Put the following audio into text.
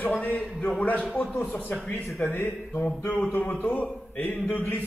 Journée de roulage auto sur circuit cette année, dont deux automotos et une de glisse.